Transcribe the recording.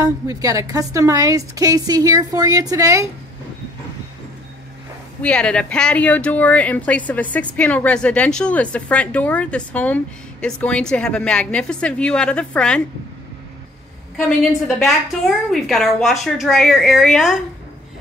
We've got a customized Casey here for you today. We added a patio door in place of a 6-panel residential as the front door. This home is going to have a magnificent view out of the front. Coming into the back door, we've got our washer dryer area.